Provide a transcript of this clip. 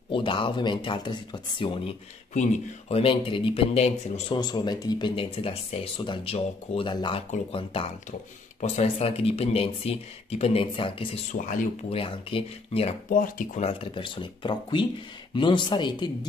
O da ovviamente altre situazioni. Quindi ovviamente le dipendenze non sono solamente dipendenze dal sesso, dal gioco, dall'alcol o quant'altro, possono essere anche dipendenze anche sessuali oppure anche nei rapporti con altre persone, però qui non sarete